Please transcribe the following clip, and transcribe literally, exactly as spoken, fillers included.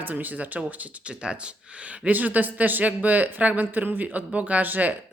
Mi się zaczęło chcieć czytać. Wiesz, że to jest też jakby fragment, który mówi od Boga, że